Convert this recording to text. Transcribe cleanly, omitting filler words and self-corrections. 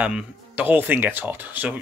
The whole thing gets hot. So